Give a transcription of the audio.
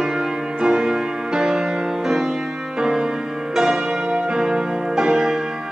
(no speech)